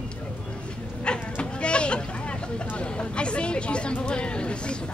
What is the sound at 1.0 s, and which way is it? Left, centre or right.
Sheep, centre.